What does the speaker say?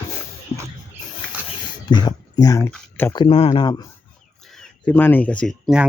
นี่ครับ ย่างกลับขึ้นมานะครับ ขึ้นมานี่ก็สิย่าง